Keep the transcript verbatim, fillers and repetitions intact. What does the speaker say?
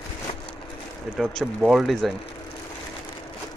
এটা হচ্ছে বল ডিজাইন।